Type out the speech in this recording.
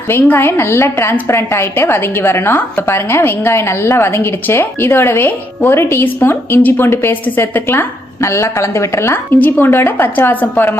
வெங்காயம் நல்லா டிரான்ஸ்பரண்ட் ஆயிட்டு வதங்கி வரணும். இப்ப பாருங்க, வெங்காயம் நல்லா வதங்கிடுச்சு. இதோடவே 1 டீஸ்பூன் இஞ்சி பூண்டு பேஸ்ட் சேர்த்துக்கலாம். நல்லா கலந்து விட்டுறலாம். இஞ்சி பூண்டோட பச்சை வாசம் போற